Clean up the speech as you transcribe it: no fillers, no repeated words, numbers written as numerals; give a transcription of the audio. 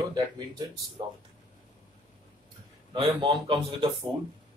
That means it's locked. Now your mom comes with the food.